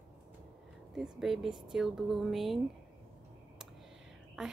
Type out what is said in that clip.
This baby is still blooming. I